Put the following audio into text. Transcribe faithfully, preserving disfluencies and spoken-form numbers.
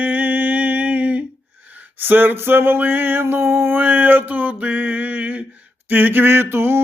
Серцем лину я туди, в ті квітучі.